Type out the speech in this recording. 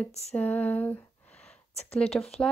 It's Glitterfly.